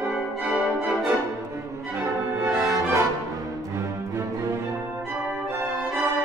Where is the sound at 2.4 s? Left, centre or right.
Right.